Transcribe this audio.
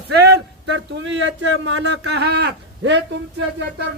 असेल तर तुम्ही याचे मालक आहात. हे तुमचे जे तर.